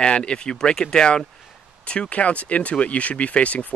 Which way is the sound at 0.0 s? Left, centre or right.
Centre.